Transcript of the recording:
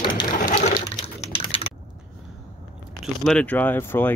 Just let it dry for like